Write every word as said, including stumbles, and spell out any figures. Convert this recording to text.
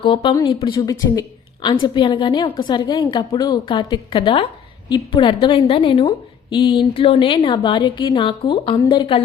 కోపం ఇప్పుడు చూపించింది అని చెప్పి అనగానే ఒక్కసారిగా ఇంకప్పుడు కార్తిక్, కదా ఇప్పుడు అర్థమైందా, నేను ఈ ఇంట్లోనే నా భార్యకి నాకు అందరి కళ్ళ.